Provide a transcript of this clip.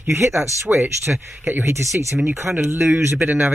You hit that switch to get your heated seats and then you kind of lose a bit of navigation.